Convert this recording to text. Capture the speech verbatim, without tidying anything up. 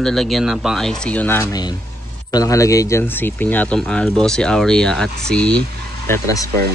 Lalagyan ng pang I C U namin. So nakalagay dyan si Pinnatum Albo, si Aurea at si Tetrasperma.